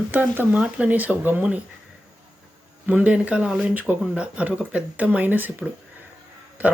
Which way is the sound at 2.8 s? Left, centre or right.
Right.